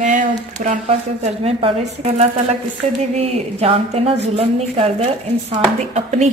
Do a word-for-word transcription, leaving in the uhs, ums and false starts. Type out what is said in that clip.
मैं कुरान पाक के तर्जमे पढ़ रही सी। अल्लाह ताला किसी की भी जान ते ना जुल्म नहीं करता, इंसान की अपनी।